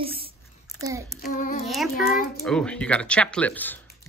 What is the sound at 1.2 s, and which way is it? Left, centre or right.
Child singing, left.